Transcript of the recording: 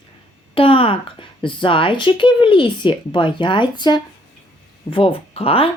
Так, зайчики в лісі бояться вовка.